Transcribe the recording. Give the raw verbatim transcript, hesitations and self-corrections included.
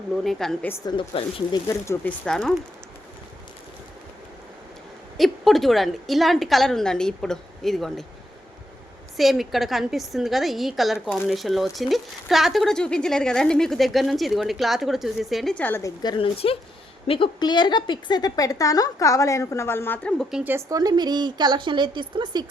బ్లూనే కనిపిస్తుంది. ఒక్క నిమిషం, దగ్గరకు చూపిస్తాను. ఇప్పుడు చూడండి, ఇలాంటి కలర్ ఉందండి. ఇప్పుడు ఇదిగోండి, సేమ్ ఇక్కడ కనిపిస్తుంది కదా, ఈ కలర్ కాంబినేషన్లో వచ్చింది. క్లాత్ కూడా చూపించలేదు కదండి మీకు దగ్గర నుంచి. ఇదిగోండి, క్లాత్ కూడా చూసేసేయండి చాలా దగ్గర నుంచి. మీకు క్లియర్గా పిక్స్ అయితే పెడతాను. కావాలి అనుకున్న వాళ్ళు మాత్రం బుకింగ్ చేసుకోండి. మీరు ఈ కలెక్షన్ ఏది తీసుకున్న సిక్స్.